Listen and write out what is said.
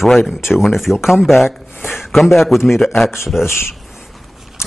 Writing to. And if you'll come back with me to Exodus.